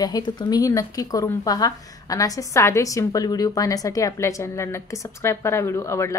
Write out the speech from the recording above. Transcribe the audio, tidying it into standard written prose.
आहे, तर तुम्हीही नक्की करून पहा आणि असे साधे सिंपल व्हिडिओ पाहण्यासाठी आपल्या चॅनलला नक्की सबस्क्राईब करा. व्हिडिओ आवडला.